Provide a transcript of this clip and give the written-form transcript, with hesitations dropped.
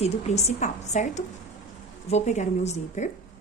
Principal, certo? Vou pegar o meu zíper.